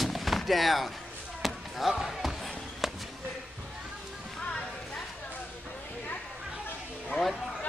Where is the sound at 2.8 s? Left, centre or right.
Centre.